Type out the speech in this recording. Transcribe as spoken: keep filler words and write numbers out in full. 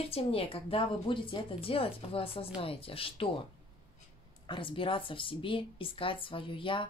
Поверьте мне, когда вы будете это делать, вы осознаете, что разбираться в себе, искать свое «я»,